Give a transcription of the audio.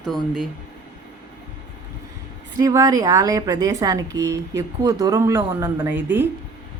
ఉంది. శ్రీవారి ఆలయ ప్రదేశానికి ఎక్కువ దూరంలో ఉన్నందున ఇది.